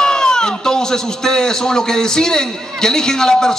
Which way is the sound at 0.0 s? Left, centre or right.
Centre.